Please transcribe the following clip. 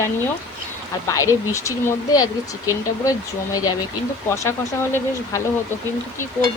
জানিও। আর বাইরে বৃষ্টির মধ্যে আজকে চিকেনটা পুরো জমে যাবে, কিন্তু কষা কষা হলে বেশ ভালো হতো, কিন্তু কি করবো।